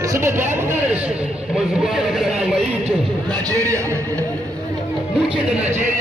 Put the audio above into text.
Su babba mun kare su. Mazba kana mai to. Najeriya. Muke da Najeriya.